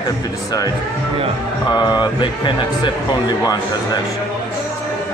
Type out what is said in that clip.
Have to decide. Yeah. They can accept only one transaction.